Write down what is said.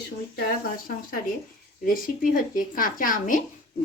সুমিত্রা ঘর সংসারে রেসিপি হচ্ছে কাঁচা আমের।